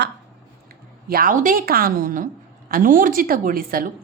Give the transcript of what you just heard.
ಯಾವುದೇ ಕಾನೂನು ಅನೂರ್ಜಿತಗೊಳಿಸಲು.